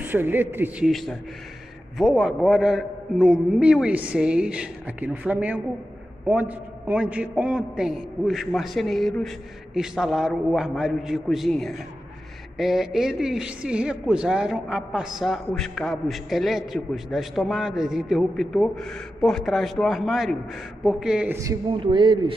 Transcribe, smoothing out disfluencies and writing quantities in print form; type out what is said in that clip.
Sou eletricista. Vou agora no 1006, aqui no Flamengo, onde ontem os marceneiros instalaram o armário de cozinha. Eles se recusaram a passar os cabos elétricos das tomadas, interruptor, por trás do armário, porque, segundo eles,